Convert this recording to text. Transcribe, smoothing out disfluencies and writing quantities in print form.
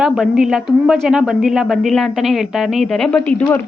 ಬಂದಿಲ್ಲ, ತುಂಬ ಜನ ಬಂದಿಲ್ಲ ಬಂದಿಲ್ಲ ಅಂತಲೇ ಹೇಳ್ತಾನೆ ಇದ್ದಾರೆ. ಬಟ್ ಇದುವರೆಗೂ.